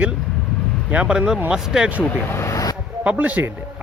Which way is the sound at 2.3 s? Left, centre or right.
Left.